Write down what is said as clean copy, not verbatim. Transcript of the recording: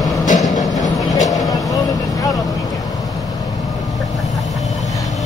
What are you gonna do about loaning this out on the weekend?